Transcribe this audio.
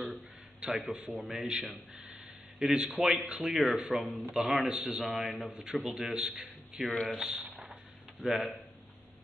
Type of formation. It is quite clear from the harness design of the triple disc cuirass that